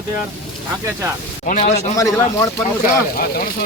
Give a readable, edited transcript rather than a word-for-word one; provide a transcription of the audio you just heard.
ઢાંકે ચાર. કોને આવે? 44 મોણ પરનું છે. હા, 300.